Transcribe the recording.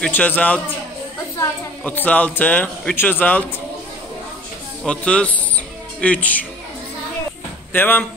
3 azalt. 36. 36. 3 azalt. 33. Devam.